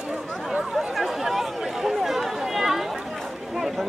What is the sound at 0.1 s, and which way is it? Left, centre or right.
Chatter, centre.